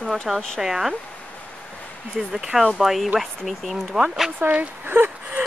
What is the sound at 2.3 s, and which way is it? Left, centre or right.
Speech, centre.